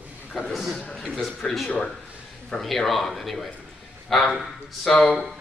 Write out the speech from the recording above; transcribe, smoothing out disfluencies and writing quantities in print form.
Keep this pretty short from here on, anyway. So.